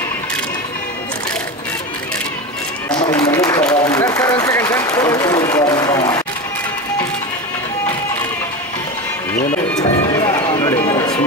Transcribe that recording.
ನಮ್ಮ ನಿಮ್ಮೆಲ್ಲರ ಪರವಾಗಿ. Sir, ಒಂದು ಸೆಕೆಂಡ್ ಸರ್.